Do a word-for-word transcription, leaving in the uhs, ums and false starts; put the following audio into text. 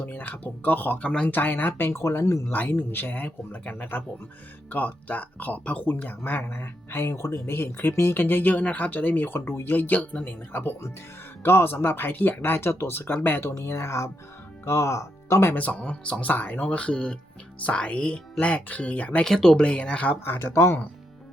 ตัวนี้นะครับผมก็ขอกำลังใจนะเป็นคนละหนึ่งไลค์หนึ่งแชร์ให้ผมแล้วกันนะครับผมก็จะขอบพระคุณอย่างมากนะ ให้คนอื่นได้เห็นคลิปนี้กันเยอะๆนะครับ จะได้มีคนดูเยอะๆนั่นเองนะครับผม ก็สำหรับใครที่อยากได้เจ้าตัวสกัดแบร์ตัวนี้นะครับ ก็ต้องแบ่งเป็นสอง สองสายเนาะก็คือ สายแรกคืออยากได้แค่ตัวเบลนะครับ อาจจะต้อง